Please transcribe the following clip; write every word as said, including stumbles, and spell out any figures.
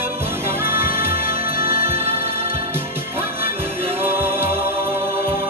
강하늘여.